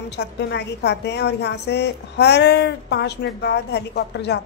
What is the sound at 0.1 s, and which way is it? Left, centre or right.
A woman's voice, left.